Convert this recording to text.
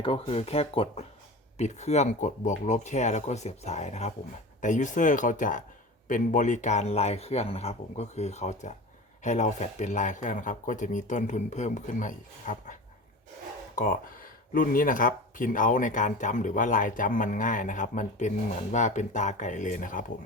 ก็คือแค่กด ปิดเครื่องกดบวกลบแช่แล้วก็เสียบสายนะครับผมแต่ user เขาจะเป็นบริการรายเครื่องนะครับผมก็คือเขาจะให้เราแฟลชเป็นรายเครื่องนะครับ ก็จะมีต้นทุนเพิ่มขึ้นมาอีกครับ ก็ รุ่นนี้นะครับ pinout ในการ jump หรือว่าลาย jump มันง่ายนะครับ มันเป็นเหมือนว่าเป็นตาไก่เลยนะครับผม